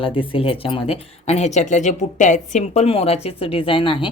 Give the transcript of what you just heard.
दिसेल ह्याच्यामध्ये. आणि ह्याच्यातल्या जे बुट्ट्या आहेत, सिम्पल मोराचीच डिझाईन आहे.